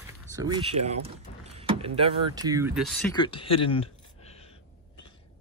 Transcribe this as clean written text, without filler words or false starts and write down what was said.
So we shall endeavor to the secret hidden.